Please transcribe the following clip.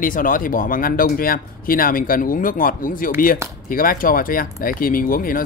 Đi sau đó thì bỏ vào ngăn đông cho em. Khi nào mình cần uống nước ngọt, uống rượu bia thì các bác cho vào cho em. Đấy, khi mình uống thì nó.